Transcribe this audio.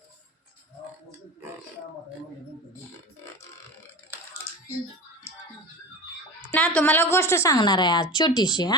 ना तुम्हाला गोष्ट सांगणार आहे आज छोटीशी. हा.